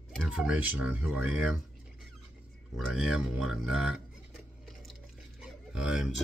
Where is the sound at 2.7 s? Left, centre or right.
Centre.